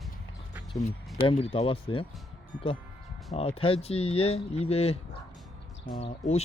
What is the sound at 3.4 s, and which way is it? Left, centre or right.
Speech, left.